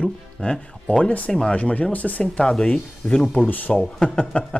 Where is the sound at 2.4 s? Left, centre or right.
Centre.